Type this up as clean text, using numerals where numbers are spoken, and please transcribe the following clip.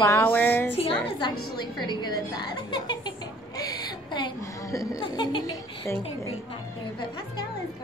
Flowers. Tiana's actually pretty good at that. But no. They're Thank you. great back there. But Pascal is